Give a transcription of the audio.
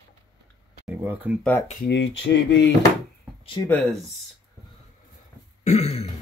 Welcome back, YouTubey tubers.